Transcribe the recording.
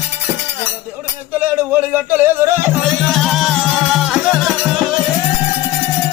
దేవుడు మెత్తలేడు, ఓడి కట్టలేదు రా.